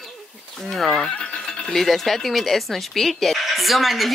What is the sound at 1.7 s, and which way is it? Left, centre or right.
Speech, centre.